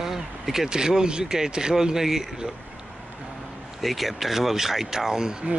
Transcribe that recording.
Ik heb er gewoon, ik heb er gewoon schijt aan.